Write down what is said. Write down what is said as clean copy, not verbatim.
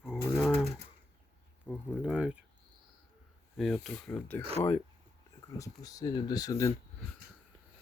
Погуляємо. Погуляють. Я трохи віддихаю. Якраз посидю десь один.